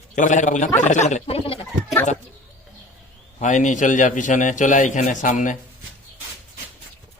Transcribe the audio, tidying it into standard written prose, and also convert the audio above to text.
হয়নি, চল যা পিছনে, চলে আয় এখানে সামনে।